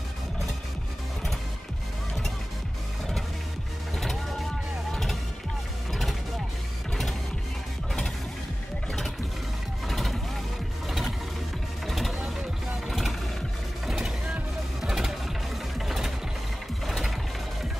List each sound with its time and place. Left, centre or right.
3.9 s music: centre
9.8 s vehicle: centre
10.9 s a sound: centre
11.8 s vehicle: centre
14.8 s music: centre
15.8 s sewing machine: centre
16.8 s ratchet: centre